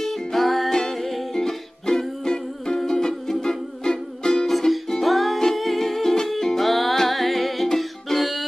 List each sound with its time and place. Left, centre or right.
0.0 s music: centre
0.7 s music: centre
0.9 s music: centre
1.3 s music: centre
4.5 s music: centre
5.4 s humming: centre
6.2 s music: centre